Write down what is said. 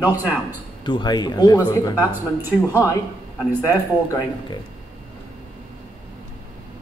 Not out. Too high. The ball has hit the batsman too high and is therefore going. Okay.